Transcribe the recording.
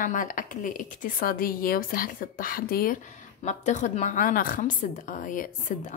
نعمل أكلة اقتصادية وسهلة التحضير، ما بتاخد معانا 5 دقايق صدقا.